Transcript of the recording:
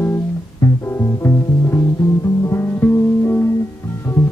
(no speech)